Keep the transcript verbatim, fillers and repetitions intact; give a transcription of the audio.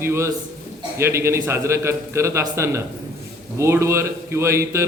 दिवस या ठिकाणी साजरा कर करत असताना बोर्डवर किंवा इतर.